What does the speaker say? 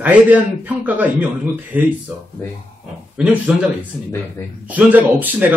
나에 대한 평가가 이미 어느 정도 돼 있어. 네. 왜냐면 주전자가 있으니까. 네. 네. 주전자가 없이 내가